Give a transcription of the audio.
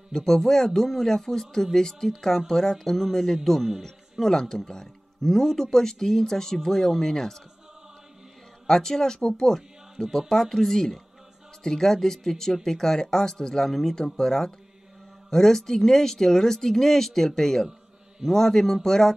După voia Domnului a fost vestit ca împărat în numele Domnului, nu la întâmplare, nu după știința și voia omenească. Același popor, după 4 zile, striga despre cel pe care astăzi l-a numit împărat: răstignește-l, răstignește-l pe el! Nu avem împărat.